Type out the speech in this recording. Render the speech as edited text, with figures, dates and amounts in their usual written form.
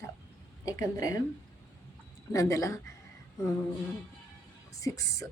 ಯಾಕಂದರೆ ನಂದೆಲ್ಲ 6.